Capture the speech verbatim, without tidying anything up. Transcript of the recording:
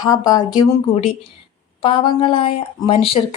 മഹാഭാഗ്യവും കൂടി പാവങ്ങളായ മനുഷ്യർക്ക്.